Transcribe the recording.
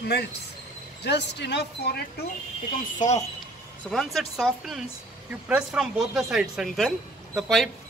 Melts just enough for it to become soft. So once it softens, you press from both the sides and then the pipe